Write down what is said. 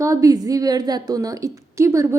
Busy वेळ जातो ना, इतकी भरभर.